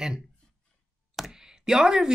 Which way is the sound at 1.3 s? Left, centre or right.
Centre.